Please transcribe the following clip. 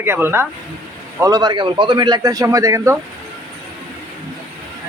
কেবল না, all over কেবল। কত minute লাগতেছে সময় দেখেন তো?